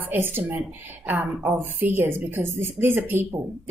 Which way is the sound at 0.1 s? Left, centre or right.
Right.